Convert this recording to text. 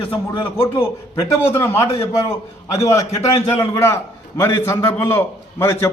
చేస్తాం, 3,000 కోట్లు పెట్టబోతున్న మాట చెప్పారు. అది వాళ్ళ కేటాయించాలని కూడా మరి సందర్భంలో మరి.